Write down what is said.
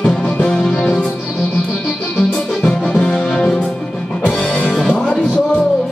My heart is all.